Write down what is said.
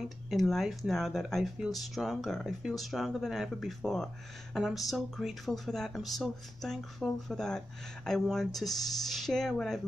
In life now that I feel stronger. I feel stronger than ever before. And I'm so grateful for that. I'm so thankful for that. I want to share what I've